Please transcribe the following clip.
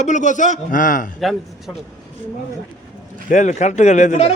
డబ్బుల కోసం. లేదు, కరెక్ట్గా లేదు.